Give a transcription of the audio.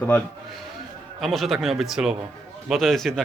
A może tak miało być celowo, bo to jest jednak.